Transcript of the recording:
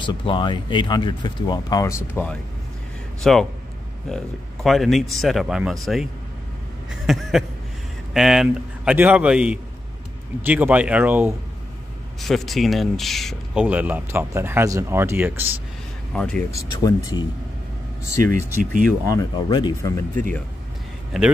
Supply, 850 watt power supply. So quite a neat setup, I must say. And I do have a Gigabyte Aero 15-inch OLED laptop that has an RTX 20 series GPU on it already from NVIDIA. And there